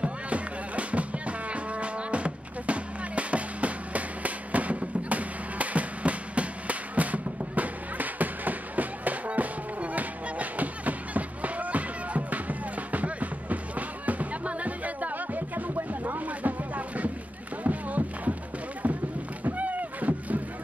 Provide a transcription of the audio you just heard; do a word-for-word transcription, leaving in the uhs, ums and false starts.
Tá mandando ele dar um, ele que não aguenta não, mas vai dar um.